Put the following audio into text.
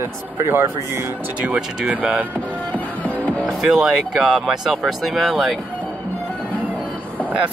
It's pretty hard for you to do what you're doing, man. I feel like myself personally, man, like I